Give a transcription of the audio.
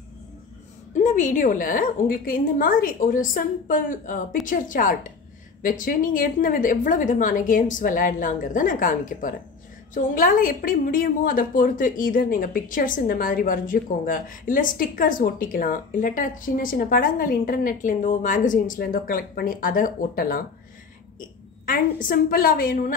இந்த வீடியோவில் உங்களுக்கு இந்த மாதிரி ஒரு simple picture chart வச்சு நீங்கள் எவ்வளோ விதமான கேம்ஸ் விளையாடலாங்கிறத நான் காமிக்க போகிறேன். ஸோ உங்களால் எப்படி முடியுமோ அதை பொறுத்து இதர் நீங்கள் பிக்சர்ஸ் இந்த மாதிரி வரைஞ்சிக்கோங்க, இல்லை ஸ்டிக்கர்ஸ் ஒட்டிக்கலாம், இல்லாட்டா சின்ன சின்ன படங்கள் இன்டர்நெட்லேருந்தோ மேகசின்ஸ்லேருந்தோ கலெக்ட் பண்ணி அதை ஒட்டலாம். அண்ட் சிம்பிளாக வேணும்னு.